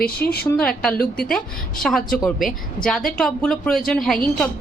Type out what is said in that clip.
বেশি সুন্দর একটা লুক দিতে সাহায্য করবে। যাদের টপগুলো প্রয়োজন, হ্যাঙ্গিং টপ।